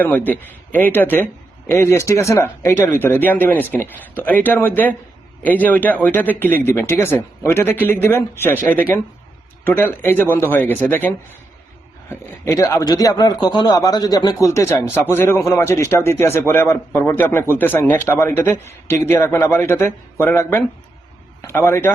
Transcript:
মধ্যে এইটাতে এই যে স্টিক আছে না, এইটার ভিতরে ধ্যান দেবেন স্ক্রিনে। তো এইটার মধ্যে এই যে ওইটাতে ক্লিক দিবেন, ঠিক আছে? ওইটাতে ক্লিক দিবেন, শেষ। এই দেখেন টোটাল এই যে বন্ধ হয়ে গেছে। দেখেন এটা যদি আপনার কখনো আবারও যদি আপনি খুলতে চান, সাপোজ এরকম কোনো মাঝে ডিস্টার্ব দিতে আছে, পরে আবার পরবর্তী আপনি খুলতে চান, নেক্সট আবার এটাতে টিক দিয়ে রাখবেন, আবার এটাতে করে রাখবেন, আবার এটা।